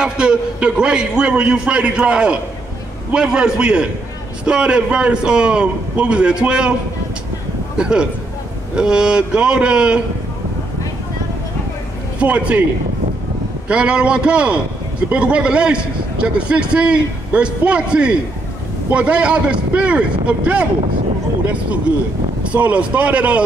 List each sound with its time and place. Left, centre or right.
0.0 s a man's voice: centre
7.7 s a man's voice: centre
12.2 s speech: centre
13.7 s a man's voice: centre
22.4 s speech: centre